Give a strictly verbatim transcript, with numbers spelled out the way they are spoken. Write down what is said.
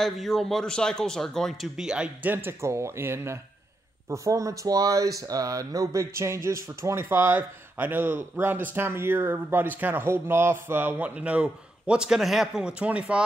Ural motorcycles are going to be identical in performance-wise. Uh, no big changes for twenty-five. I know around this time of year, everybody's kind of holding off, uh, wanting to know what's gonna happen with twenty-five.